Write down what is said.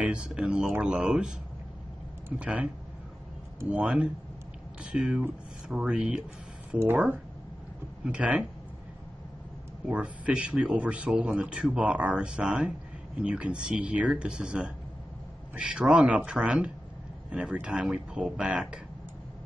And lower lows. Okay. 1, 2, 3, 4. Okay. We're officially oversold on the 2-bar RSI, and you can see here this is a strong uptrend, and every time we pull back,